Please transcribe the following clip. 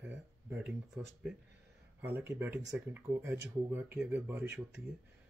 है batting first पे। हालांकि बैटिंग सेकंड को एज होगा कि अगर बारिश होती है।